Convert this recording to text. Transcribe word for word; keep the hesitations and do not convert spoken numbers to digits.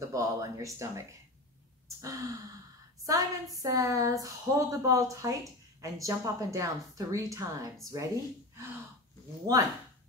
The ball on your stomach. Simon says, hold the ball tight and jump up and down three times. Ready? One,